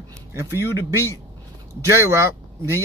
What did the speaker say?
And for you to beat J-Rock, then